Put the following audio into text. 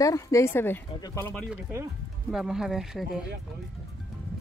De ahí se ve. Aquel palo amarillo que está allá. Vamos a ver, Freddy.